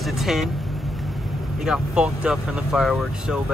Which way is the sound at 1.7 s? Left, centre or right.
Centre.